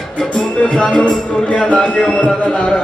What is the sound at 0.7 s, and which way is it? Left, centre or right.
Speech, left.